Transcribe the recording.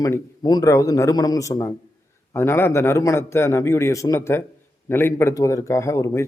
மூன்றாவது நறுமணம்னு சொன்னாங்க. அதனால் அந்த நறுமணத்தை, நபியுடைய சுன்னத்தை நிலைப்படுத்துவதற்காக ஒரு முயற்சி.